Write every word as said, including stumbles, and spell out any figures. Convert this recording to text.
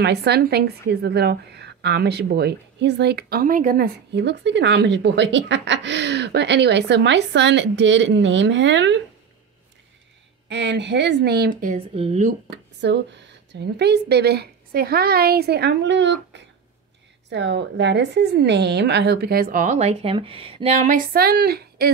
My son thinks he's a little Amish boy. He's like, oh my goodness, he looks like an Amish boy. But anyway, so my son did name him, and his name is Luke. So turn your face, baby. Say hi. Say, I'm Luke. So that is his name. I hope you guys all like him. Now, my son is